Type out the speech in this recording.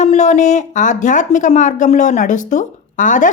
లోనే ఆధ్యాత్మిక మార్గంలో నడుస్తూ.